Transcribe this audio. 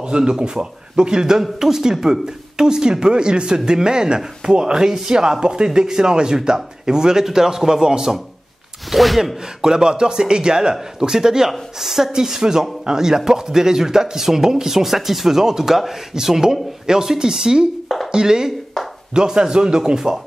Zone de confort. Donc il donne tout ce qu'il peut. Tout ce qu'il peut, il se démène pour réussir à apporter d'excellents résultats. Et vous verrez tout à l'heure ce qu'on va voir ensemble. Troisième collaborateur, c'est égal, donc c'est-à-dire satisfaisant. Hein, il apporte des résultats qui sont bons, qui sont satisfaisants en tout cas, ils sont bons. Et ensuite ici, il est dans sa zone de confort.